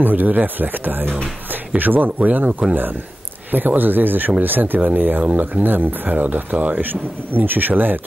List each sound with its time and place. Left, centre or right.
0.0 s speech: right
2.7 s speech: right
6.1 s speech: right